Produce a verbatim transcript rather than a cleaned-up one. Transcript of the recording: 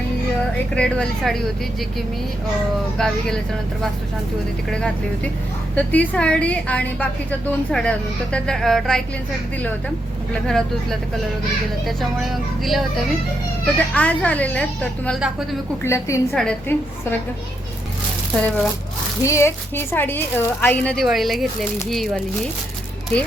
आणि अ, एक रेडवाली साडी होती, जी की मी अ, गावी गेल्याच्या नंतर वास्तुशांती होती तिकडे घातली होती. तर ती साडी आणि बाकीच्या दोन साड्या अजून, तर त्या ड्राय क्लीनसाठी दिलं होतं. आपल्या घरात धुतलं तर कलर वगैरे गेलं, त्याच्यामुळे मग दिलं होतं मी. तर ते आज आलेले आहेत. तर तुम्हाला दाखवते मी कुठल्या तीन साड्या आहेत ती. सर तर हे बघा, ही एक ही साडी अ, आईनं दिवाळीला घेतलेली, ही वाली, ही ही.